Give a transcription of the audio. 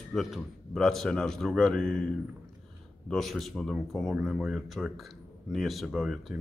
Eto, Braca je naš drugar i došli smo da mu pomognemo jer čovjek nije se bavio tim.